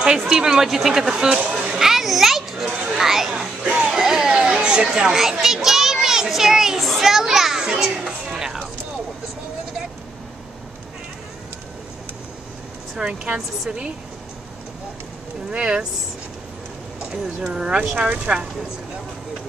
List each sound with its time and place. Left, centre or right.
0.0 s speech: centre
3.0 s children playing: centre
13.0 s speech: right
15.5 s speech: centre
17.1 s speech: centre